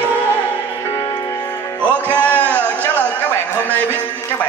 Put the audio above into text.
Ok, chắc là các bạn hôm nay biết các bạn.